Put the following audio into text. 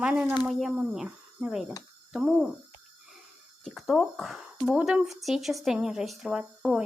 Мене на моєму ні, не вийде. Тому TikTok будемо в цій частині реєструвати. Ой.